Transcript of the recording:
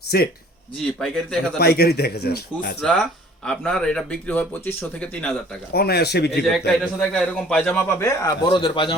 Set. জি, পাইকারিতে 1000। পাইকারিতে 1000। খুচরা আপনার এটা বিক্রি হয় 2500 থেকে 3000 টাকা। অনায়াসে বিক্রি করতে একটা এটার সাথে একটা এরকম পায়জামা পাবে, আর বড়দের পায়জামা।